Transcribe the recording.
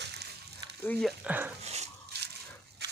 Uya.